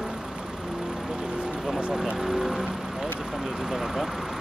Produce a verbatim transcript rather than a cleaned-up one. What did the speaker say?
Chociaż jest kurwa masakra. O, coś tam jedzie z daleka.